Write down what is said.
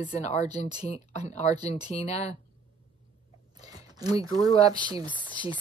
In Argentina. When we grew up, she